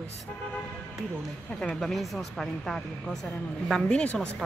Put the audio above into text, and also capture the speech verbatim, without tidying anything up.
Questo. Senta, ma i bambini sono spaventati, che cosa erano? I bambini sono spaventati.